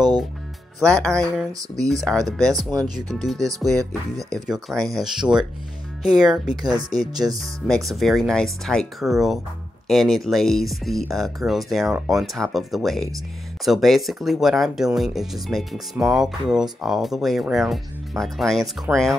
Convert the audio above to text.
Flat irons. These are the best ones you can do this with if your client has short hair, because it just makes a very nice tight curl and it lays the curls down on top of the waves. So basically what I'm doing is just making small curls all the way around my client's crown.